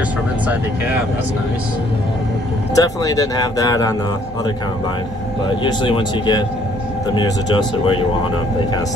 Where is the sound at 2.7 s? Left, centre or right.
Centre.